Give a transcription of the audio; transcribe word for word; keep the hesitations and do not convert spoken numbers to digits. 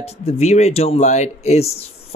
The V-Ray dome light is